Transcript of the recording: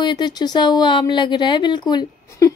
ये तो चुसा हुआ आम लग रहा है बिल्कुल।